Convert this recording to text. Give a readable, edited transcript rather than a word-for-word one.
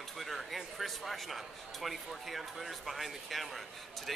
Twitter, and Chris Rashnock, 24K on Twitter, is behind the camera. Today